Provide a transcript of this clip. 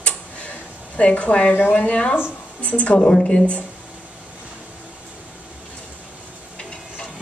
Play a quieter one now. This one's called Orchids.